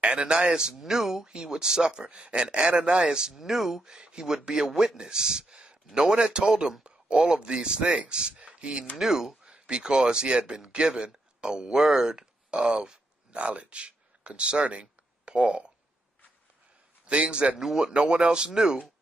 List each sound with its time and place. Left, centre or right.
0.0 s speech: right
0.8 s speech: centre
1.2 s speech: right; by 3.8 s centre
3.8 s speech: right
4.6 s speech: centre
4.9 s speech: centre
6.8 s speech: right
8.9 s speech: centre
9.4 s speech: right
13.4 s speech: right
17.0 s speech: right
17.6 s speech: centre